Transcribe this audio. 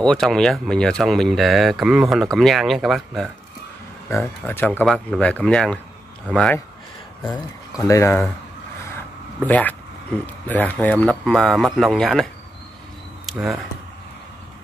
Ở trong nhé, mình ở trong mình để cắm hoặc là cắm nhang nhé các bác. Đấy. Đấy, ở trong các bác về cắm nhang này, thoải mái. Đấy. Còn đây là đôi hạc. Đôi hạc này em nắp mắt nong nhãn này. Đấy.